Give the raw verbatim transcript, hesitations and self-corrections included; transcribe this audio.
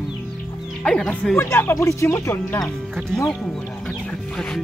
Aye nga taseera. Kugamba buli kimu kyonna. Kati n'okuwola. Kati kati kati.